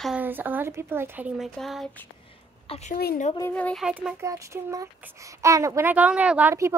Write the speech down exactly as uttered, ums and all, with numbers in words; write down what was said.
Because a lot of people like hiding in my garage. Actually, nobody really hides in my garage too much. And when I go in there, a lot of people